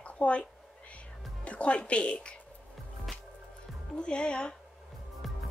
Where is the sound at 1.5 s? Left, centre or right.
Left.